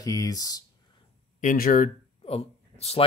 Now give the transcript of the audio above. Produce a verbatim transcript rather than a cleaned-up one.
He's injured slightly.